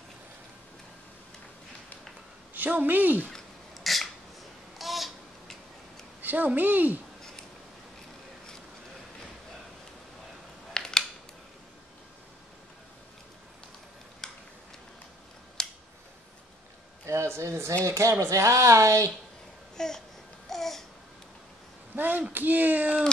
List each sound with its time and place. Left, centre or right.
2.5 s a woman's voice: right
3.3 s a sound: centre
4.7 s babbling: centre
6.2 s a woman's voice: right
10.7 s scissors: centre
14.2 s a sound: centre
15.6 s scissors: centre
17.0 s a sound: right
17.8 s speech: right
18.1 s speech: right
19.8 s babbling: centre
21.9 s a woman's voice: right